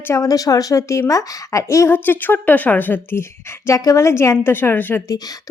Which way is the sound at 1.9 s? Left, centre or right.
Left.